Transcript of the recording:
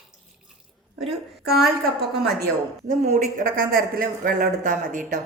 ഒരു 1/4 കപ്പൊക്കെ മതിയാവും. ഇത് മൂടി കിടക്കാൻ തരത്തിൽ വെള്ളം എടുത്താൽ മതി കേട്ടോ.